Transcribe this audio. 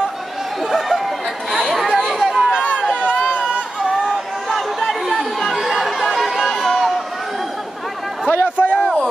Fire, fire!